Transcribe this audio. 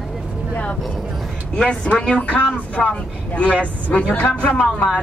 Yes, when you come from Almaty.